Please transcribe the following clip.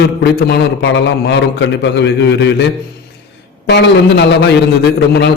ஒரு பிடித்தமான ஒரு பாடலாக மாறும் கண்டிப்பாக வெகு விரைவிலே. பாடல் வந்து நல்லா தான் இருந்தது. ரொம்ப நாள்.